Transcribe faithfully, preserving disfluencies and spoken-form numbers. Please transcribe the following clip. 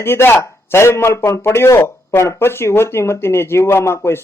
દીધા. જયમલ પણ પડ્યો, પણ પછી હોતીમતીને જીવવામાં કોઈ.